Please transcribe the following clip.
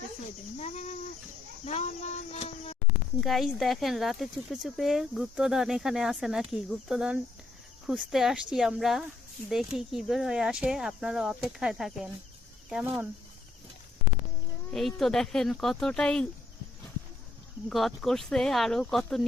Guys দেখেন, রাতে চুপে চুপে গুপ্তধন এখানে আছে নাকি, গুপ্তধন খুঁজতে আসছি আমরা, দেখি কি বের হয়ে আসে। আপনারা অপেক্ষায় থাকেন, কেমন? এই তো দেখেন কতটাই গত করছে, আরো কত।